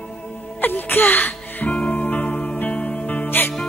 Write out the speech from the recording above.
Anh Kha.